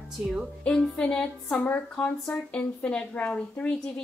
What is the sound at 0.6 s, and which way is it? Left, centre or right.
A woman's voice, centre.